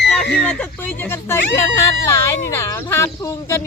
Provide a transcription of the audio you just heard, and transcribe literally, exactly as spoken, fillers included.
เจ้าคิดว่าจะตุ้ยจะกันใส่เครื่องฮัดหลายนี่นะฮัดพุงจน.